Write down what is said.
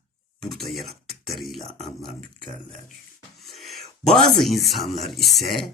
Burada yarattıklarıyla anlam yüklerler. Bazı insanlar ise